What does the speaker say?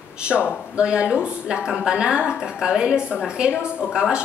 Yo doy a luz las campanadas, cascabeles, sonajeros o caballos.